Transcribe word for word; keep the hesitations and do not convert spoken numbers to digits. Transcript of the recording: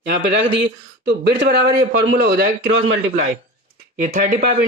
यहाँ पे रख दिए तो विड्थ बराबर ये फॉर्मूला हो जाएगा क्रॉस मल्टीप्लाई, ये थर्टी फाइव।